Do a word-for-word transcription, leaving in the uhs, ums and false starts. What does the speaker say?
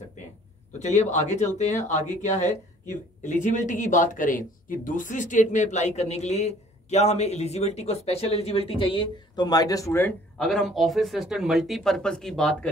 सकते हैं। तो चलिए अब आगे चलते हैं। आगे क्या है कि एलिजिबिलिटी की बात करें कि दूसरी स्टेट में अप्लाई करने के लिए क्या हमें एलिजिबिलिटी को स्पेशल एलिजिबिलिटी चाहिए। तो my dear student, अगर हम office assistant multipurpose की बात करें।